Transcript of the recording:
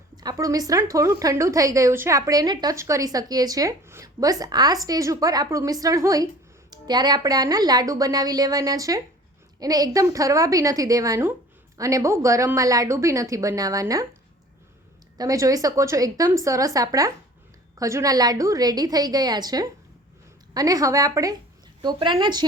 આપણું મિશ્રણ થોડું ઠંડુ થઈ ગયું છે, આપણે એને ટચ કરી શકીએ છીએ. બસ આ સ્ટેજ ઉપર આપણું મિશ્રણ હોય ત્યારે આપણે આના લાડુ બનાવી લેવાના છે. એને એકદમ ઠરવા બી નથી દેવાનું અને બહુ ગરમમાં લાડુ બી નથી બનાવવાના. તમે જોઈ શકો છો, એકદમ સરસ આપણા ખજૂરના લાડુ રેડી થઈ ગયા છે. અને હવે આપણે ટોપરાના